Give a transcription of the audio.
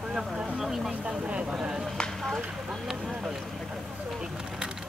もういないんだ。